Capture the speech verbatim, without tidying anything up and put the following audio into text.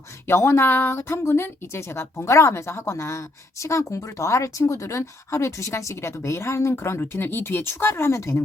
영어나 탐구는 이제 제가 번갈아 가면서 하거나 시간 공부를 더 할 친구들은 하루에 두 시간씩이라도 매일 하는 그런 루틴을 이 뒤에 추가를 하면 되는.